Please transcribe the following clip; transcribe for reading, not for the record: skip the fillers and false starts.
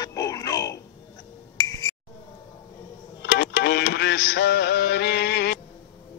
Oh no!